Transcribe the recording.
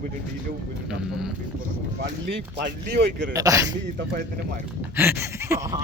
മുമ്പിലുണ്ട്, ഇതിന്റെ മുമ്പിലുണ്ട്, അപ്പുറമുണ്ട്, ഇപ്പുറമുണ്ട്. പള്ളി പള്ളി പോയിക്കറ്, പള്ളി ഈത്തപ്പഴത്തിന്റെ മരം.